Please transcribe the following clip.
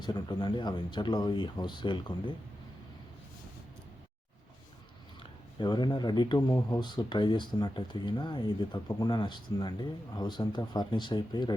ఉంటుందండి. ఆ వెంచర్లో ఈ హౌస్ సేల్కి ఉంది. ఎవరైనా ready to move house try చేస్తున్నట్టయితే ఇది తప్పకుండా నచ్చుతుందండి. హౌస్ అంతా ఫర్నిష్ అయిపోయి.